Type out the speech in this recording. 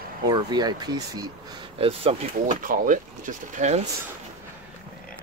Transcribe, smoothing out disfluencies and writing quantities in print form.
Or a VIP seat, as some people would call it. It just depends.